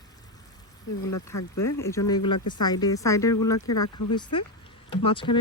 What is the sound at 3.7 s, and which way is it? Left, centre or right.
Speech, left.